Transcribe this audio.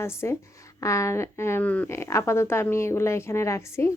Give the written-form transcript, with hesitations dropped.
আছে। আর আপাতত আমি এগুলো এখানে রাখছি।